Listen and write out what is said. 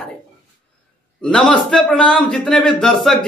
नमस्ते प्रणाम जितने भी दर्शक।